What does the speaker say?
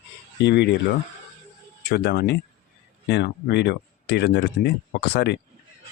ఈ వీడియోలో చూద్దామని నేను వీడియో తీయడం జరుగుతుంది. ఒకసారి.